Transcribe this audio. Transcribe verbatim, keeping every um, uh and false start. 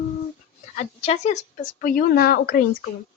А сейчас я сп- спою на українському.